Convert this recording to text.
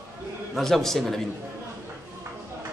Naza kosenga na bino.